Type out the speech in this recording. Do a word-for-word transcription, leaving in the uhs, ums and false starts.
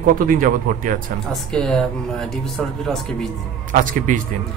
কতদিন যাবত ভর্তি আছেন? আজকে ডিপিএস হসপিটাল আজকে বিশ দিন। আজকে বিশ দিন।